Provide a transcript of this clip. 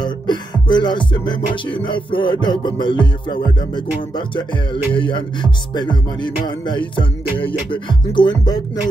Relax in my machine a Florida, but me leave Florida, me going back to LA and spend money man night and day. Yeah, be going back now.